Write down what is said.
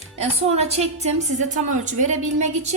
Sonra çektim size tam ölçü verebilmek için.